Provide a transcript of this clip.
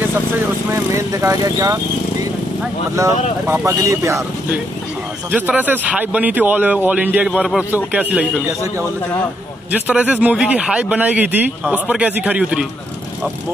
सबसे उसमें मेन दिखाया गया क्या कि मतलब पापा के लिए प्यार। जिस तरह से हाइप बनी थी ऑल इंडिया के बारे पर, तो कैसी लगी फिल्म? कैसे क्या बोलते हैं? जिस तरह से इस मूवी की हाइप बनाई गई थी, उस पर कैसी खरी उतरी? अब।